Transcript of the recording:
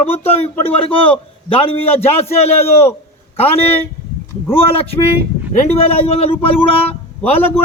ప్రభుత్వం ఇప్పటి వరకు దాని మీద జాసే లేదు. కానీ గృహలక్ష్మి 2500 రూపాయలు కూడా వాళ్ళకు కూడా.